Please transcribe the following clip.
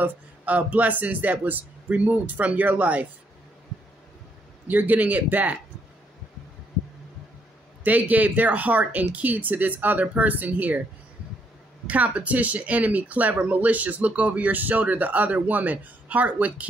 Of blessings that was removed from your life. You're getting it back. They gave their heart and key to this other person here. Competition, enemy, clever, malicious, look over your shoulder, the other woman. Heart with key.